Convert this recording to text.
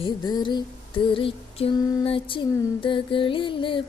ചിതറിത്തെറിക്കുന്ന ചിന്തകളിലെ.